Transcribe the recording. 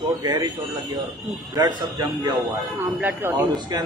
गहरी चोट लगी और ब्लड सब जम गया हुआ है। हाँ, ब्लड और उसके।